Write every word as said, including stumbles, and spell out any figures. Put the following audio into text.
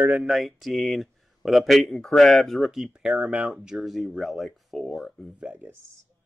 nineteen with a Peyton Krebs rookie Paramount jersey relic for Vegas.